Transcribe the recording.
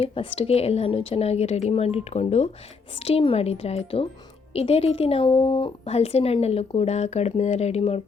ಫಸ್ಟಿಗೆ ಎಲ್ಲನೂ ಚೆನ್ನಾಗಿ ರೆಡಿ ಮಾಡಿಟ್ಕೊಂಡು ಸ್ಟೀಮ್ ಮಾಡಿದ್ರಾಯಿತು. ಇದೇ ರೀತಿ ನಾವು ಹಲಸಿನ ಹಣ್ಣಲ್ಲೂ ಕೂಡ ಕಡುಬನ್ನ ರೆಡಿ.